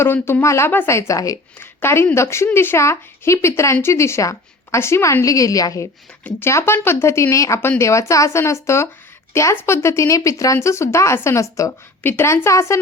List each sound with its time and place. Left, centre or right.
0.0 s speech: left
1.5 s speech: left
4.8 s speech: left
5.2 s a woman's voice: left
6.4 s a woman's voice: left
12.0 s speech: left
12.5 s speech: left